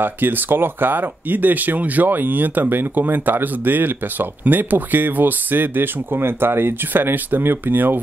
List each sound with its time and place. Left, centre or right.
0.0 s speech: right